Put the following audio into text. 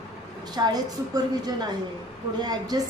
शाळेत सुपरविजन आहे, कोणी ॲडजस्ट.